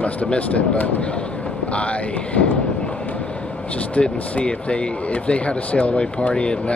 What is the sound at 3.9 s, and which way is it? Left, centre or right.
Speech, left.